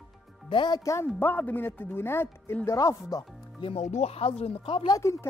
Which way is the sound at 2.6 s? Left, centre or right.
Left.